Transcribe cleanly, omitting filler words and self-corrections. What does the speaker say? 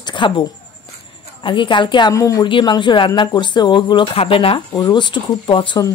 খাবো। আর কি কালকে আম্মু মুরগির মাংস রান্না করছে, ওগুলো খাবে না, ও রোস্ট খুব পছন্দ।